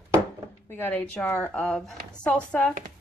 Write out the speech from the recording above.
We got a jar of salsa.